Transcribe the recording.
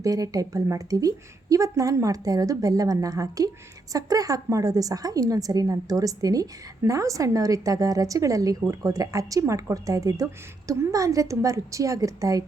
ಬೇರೆ ಟೈಪಲ್ಲಿ ಮಾಡ್ತೀವಿ. ಇವತ್ತು ನಾನು ಮಾಡ್ತಾ ಇರೋದು ಬೆಲ್ಲವನ್ನು ಹಾಕಿ, ಸಕ್ಕರೆ ಹಾಕಿ ಮಾಡೋದು ಸಹ ಇನ್ನೊಂದು ಸರಿ ನಾನು ತೋರಿಸ್ತೀನಿ. ನಾವು ಸಣ್ಣವರಿದ್ದಾಗ ರಜೆಗಳಲ್ಲಿ ಊರ್ಗೋದ್ರೆ ಅಜ್ಜಿ ಮಾಡಿಕೊಡ್ತಾ ಇದ್ದಿದ್ದು ತುಂಬ ಅಂದರೆ ತುಂಬ ರುಚಿಯಾಗಿರ್ತಾ ಇತ್ತು.